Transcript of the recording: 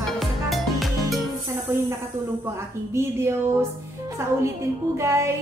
Para sa camping. Sana po yung nakatulong po ang aking videos. Sa ulitin po guys.